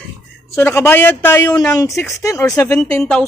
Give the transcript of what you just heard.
So nakabayad tayo ng 16 or 17,000.